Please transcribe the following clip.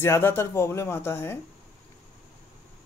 ज़्यादातर प्रॉब्लम आता है।